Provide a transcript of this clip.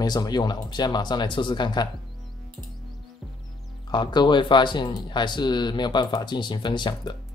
没什么用了。我们现在马上来测试看看。好，各位发现还是没有办法进行分享的。